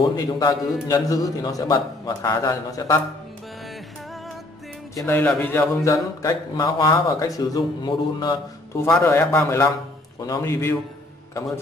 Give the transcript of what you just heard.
Thì chúng ta cứ nhấn giữ thì nó sẽ bật và thả ra thì nó sẽ tắt. Trên đây là video hướng dẫn cách mã hóa và cách sử dụng module thu phát RF315 của nhóm review. Cảm ơn.